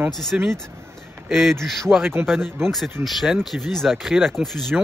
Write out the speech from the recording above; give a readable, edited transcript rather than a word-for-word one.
Antisémite et du Chouard et compagnie. Donc c'est une chaîne qui vise à créer la confusion.